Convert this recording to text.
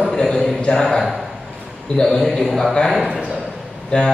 Tidak banyak dibicarakan, tidak banyak diungkapkan. Dan